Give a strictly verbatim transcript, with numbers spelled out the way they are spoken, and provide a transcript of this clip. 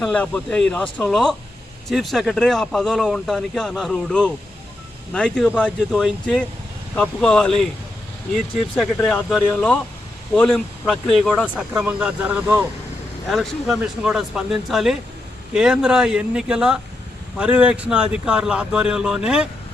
లేకపోతే ఈ రాష్ట్రంలో చీఫ్ సెక్రటరీ ఆ పదవిలో ఉండటానికి అనర్హుడు. నైతిక బాధ్యత వహించి తప్పుకోవాలి. ఈ చీఫ్ సెక్రటరీ ఆధ్వర్యంలో పోలింగ్ ప్రక్రియ కూడా సక్రమంగా జరగదు. ఎలక్షన్ కమిషన్ కూడా స్పందించాలి. కేంద్ర ఎన్నికల పర్యవేక్షణ అధికారుల ఆధ్వర్యంలోనే.